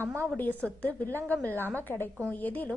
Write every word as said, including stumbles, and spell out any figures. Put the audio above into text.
அம்மாவுடைய சொத்து வில்லங்கம் இல்லாம கிடைக்கும். எதிலும்.